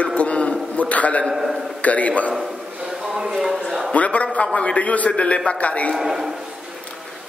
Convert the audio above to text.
Kum mudxalan karima. Mu ne borom xam-xam yi dañoo séddale bàkkaar yi.